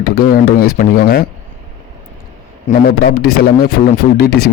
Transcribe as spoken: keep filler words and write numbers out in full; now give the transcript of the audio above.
இருக்குது. வேண்டவங்க யூஸ் பண்ணிக்கோங்க. நம்ம ப்ராப்பர்ட்டிஸ் எல்லாமே full and full D T C P.